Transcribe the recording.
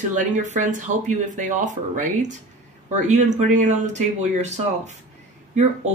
To letting your friends help you if they offer, right? Or even putting it on the table yourself. You're